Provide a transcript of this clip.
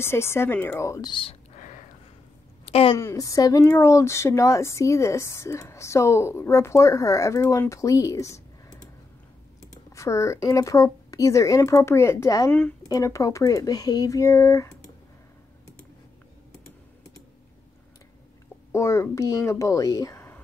Say 7-year-olds. And 7-year-olds should not see this. So report her, everyone, please. For either inappropriate den, inappropriate behavior, or being a bully.